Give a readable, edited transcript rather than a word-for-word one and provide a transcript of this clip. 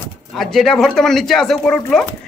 আর যেটা বর্তমান নিচে আছে উপরে উঠলো।